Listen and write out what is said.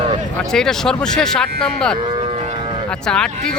আচ্ছা, এটা সর্বশেষ 8 নাম্বার। আচ্ছা, 8টি।